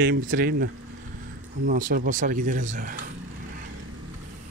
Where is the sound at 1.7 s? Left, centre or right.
Right.